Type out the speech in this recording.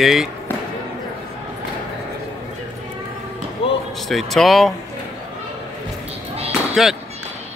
8. Stay tall. Good.